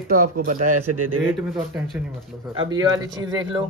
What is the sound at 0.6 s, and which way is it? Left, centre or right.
Speech, right.